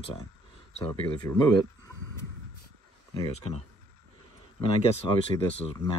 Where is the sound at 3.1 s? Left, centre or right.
Centre.